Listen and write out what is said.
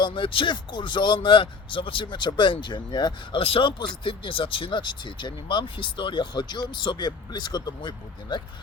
Czy wkurzony. Zobaczymy, co będzie, nie? Ale chciałem pozytywnie zaczynać tydzień i mam historię. Chodziłem sobie blisko do mój budynek.